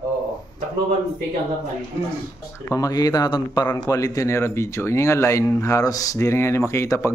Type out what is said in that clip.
Oo. Tacloban, tikang ka pa. Pag makikita naton parang quality nira video. Ini nga line, haros diri ngani makita pag